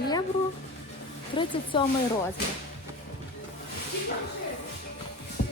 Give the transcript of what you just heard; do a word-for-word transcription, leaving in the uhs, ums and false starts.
Євро, тридцять сьомий розмір.